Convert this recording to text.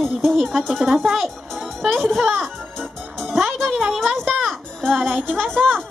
ぜひぜひ勝ってください。それでは最後になりました。ドアラ行きましょう。